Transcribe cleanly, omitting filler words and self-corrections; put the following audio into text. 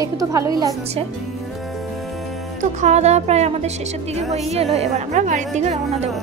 দেখে তো ভালোই লাগছে। তো খাওয়া দাওয়া প্রায় আমাদের শেষের দিকে হয়েই এলো, এবার আমরা বাড়ির দিকে রওনা দেবো।